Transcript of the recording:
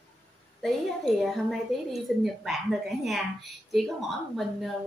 Tí thì hôm nay Tí đi sinh nhật bạn rồi cả nhà, chỉ có mỗi một mình.